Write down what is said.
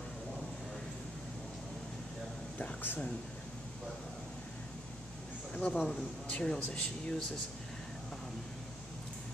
Dachshund. I love all of the materials that she uses.